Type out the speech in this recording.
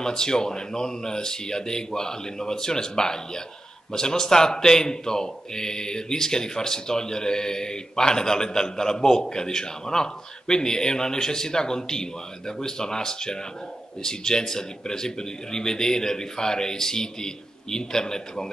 Formazione non si adegua all'innovazione sbaglia, ma se non sta attento rischia di farsi togliere il pane dalla bocca, diciamo, no? Quindi è una necessità continua, e da questo nasce l'esigenza di, per esempio, di rivedere e rifare i siti internet con